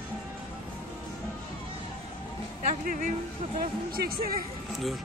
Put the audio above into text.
Ya bir de benim fotoğrafımı çeksene. Dur.